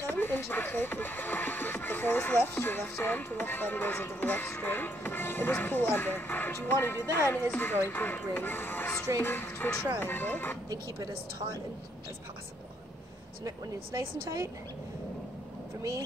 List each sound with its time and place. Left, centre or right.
0.0 s speech: left
9.2 s music: left
9.9 s speech: left
13.9 s speech: right